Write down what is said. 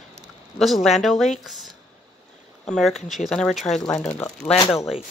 This is Land O'Lakes American cheese. I never tried Land O'Lakes.